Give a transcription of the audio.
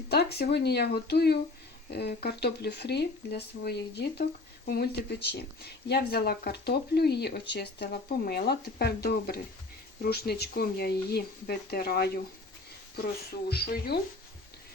Так, сьогодні я готую картоплю фрі для своїх діток у мультипечі. Я взяла картоплю, її очистила, помила. Тепер добре рушничком я її витираю, просушую.